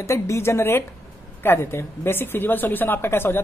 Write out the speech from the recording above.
देते हैं, डीजनरेट कह देते हैं। Basic feasible solution आपका कैसा हो जाता है?